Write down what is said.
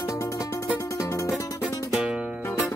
(no speech)